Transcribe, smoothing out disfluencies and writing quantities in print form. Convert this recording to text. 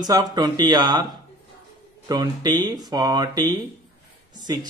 Of 20 are 20, 40, 60.